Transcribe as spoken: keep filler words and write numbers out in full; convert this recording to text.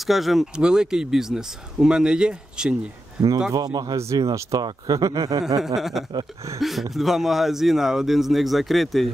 Скажем, великий бізнес у мене є чи ні? Так Ну, два чи ні? магазина ж так. Два магазини, один з них закритий.